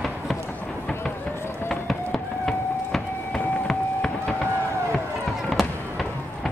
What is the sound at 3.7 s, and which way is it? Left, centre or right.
Run, centre.